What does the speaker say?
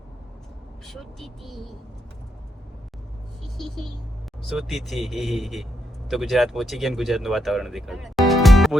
સુતી. સૂતી થી, હી હી હી. તો ગુજરાત પહોંચી ગયા ને ગુજરાતનું વાતાવરણ દેખાડું.